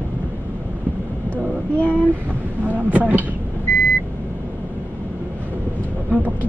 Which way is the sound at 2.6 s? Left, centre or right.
Right.